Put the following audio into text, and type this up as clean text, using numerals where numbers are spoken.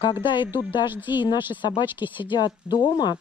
Когда идут дожди и наши собачки сидят дома,